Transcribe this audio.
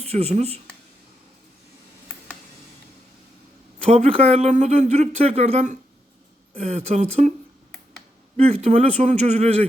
Tutuyorsunuz. Fabrika ayarlarına döndürüp tekrardan tanıtın. Büyük ihtimalle sorun çözülecek.